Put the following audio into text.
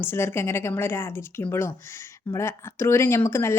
കൗൺസിലർക്ക് അങ്ങനെയൊക്കെ നമ്മളെ ആദരിക്കുമ്പോഴും നമ്മൾ അത്രയോരം നമുക്ക് നല്ല.